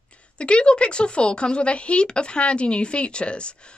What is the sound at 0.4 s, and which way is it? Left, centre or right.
Speech, left.